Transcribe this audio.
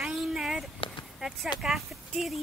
Diner. That's a cafeteria.